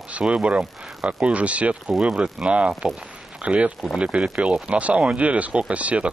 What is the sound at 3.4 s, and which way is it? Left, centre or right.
Speech, right.